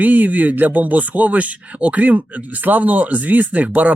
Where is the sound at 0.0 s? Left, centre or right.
Right.